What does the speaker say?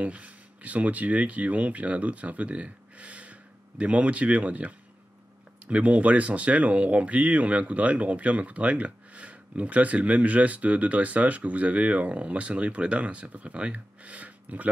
qui sont motivés, qui y vont, puis il y en a d'autres, c'est un peu des moins motivés, on va dire. Mais bon, on voit l'essentiel, on remplit, on met un coup de règle, on remplit, on met un coup de règle. Donc là, c'est le même geste de dressage que vous avez en maçonnerie pour les dalles, hein, c'est à peu près pareil. Donc là,